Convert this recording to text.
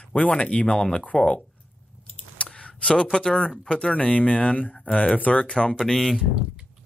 We want to email them the quote. So put their name in. If they're a company,